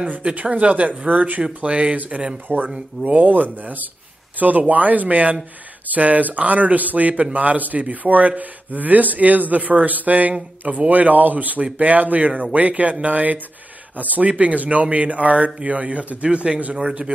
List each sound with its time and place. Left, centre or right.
0.0 s speech: right
1.4 s speech: right